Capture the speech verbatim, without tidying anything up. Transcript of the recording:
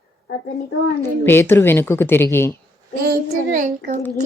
అతనితో అనెను. పేతురు వెనుకకు తిరిగి పేతురు వెనుకకు.